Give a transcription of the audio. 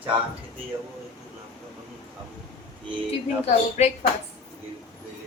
চা খেতে যাবো, একটু নাস্তা পানি খাবো, খেয়ে টিফিন খাবো, ব্রেকফাস্ট।